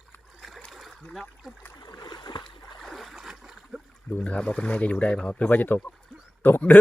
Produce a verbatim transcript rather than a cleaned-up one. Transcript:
ดูนะครับว่าคุณแม่จะอยู่ได้เปล่าครับหรือว่าจะตก ตกเด้อ